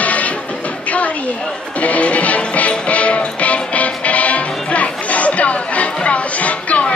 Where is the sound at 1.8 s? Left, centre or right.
Left.